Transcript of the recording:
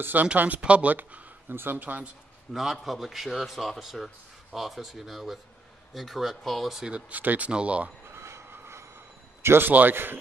Sometimes public and sometimes not public sheriff's office, you know, with incorrect policy that states no law. Just like